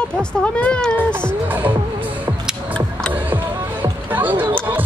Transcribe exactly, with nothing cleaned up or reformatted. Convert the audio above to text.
Pass the hummus.